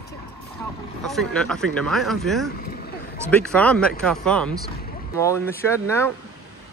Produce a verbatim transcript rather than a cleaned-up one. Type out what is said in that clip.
I think I think they might have, yeah. It's a big farm, Metcalfe Farms. I'm all in the shed now.